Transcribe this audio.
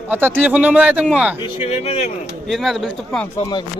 Ata, telefon nomeri aytingmi? 5ga bermadi buni. Bermadi, bilib turibman. Assalomu alaykum.